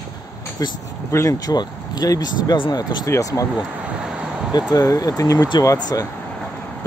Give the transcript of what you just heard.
То есть, блин, чувак, я и без тебя знаю то, что я смогу. Это не мотивация.